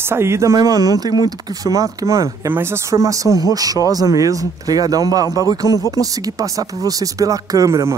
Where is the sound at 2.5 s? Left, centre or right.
Right.